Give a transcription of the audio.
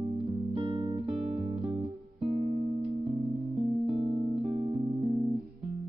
(no speech)